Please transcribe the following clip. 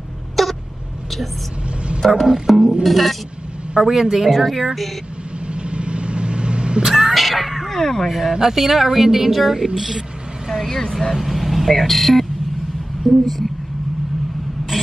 Just. Are we in danger here? Oh my god. Athena, are we in danger? Her ears dead.